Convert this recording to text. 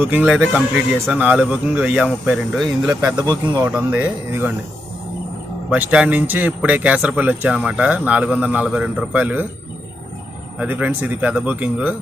బుకింగ్లు అయితే కంప్లీట్ చేసాం. 4 బుకింగ్ 1032. ఇందులో పెద్ద బుకింగ్ ఒకటి ఉంది. ఇదిగోండి, బస్ స్టాండ్ నుంచి ఇప్పుడే కేసరపల్లి వచ్చానమాట. 442 రూపాయలు. అది ఫ్రెండ్స్, ఇది పెద్ద బుకింగ్.